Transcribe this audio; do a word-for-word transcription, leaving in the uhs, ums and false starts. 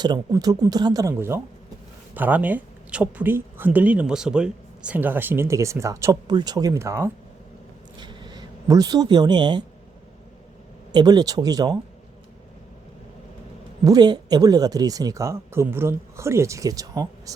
처럼 꿈틀꿈틀 한다는 거죠. 바람에 촛불이 흔들리는 모습을 생각하시면 되겠습니다. 촛불 초개입니다. 물수변에 애벌레 초기죠. 물에 애벌레가 들어있으니까 그 물은 흐려지겠죠.